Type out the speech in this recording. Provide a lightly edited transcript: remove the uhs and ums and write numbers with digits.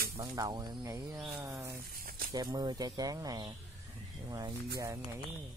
Ban đầu em nghĩ che mưa che chán nè, nhưng mà giờ em nghĩ.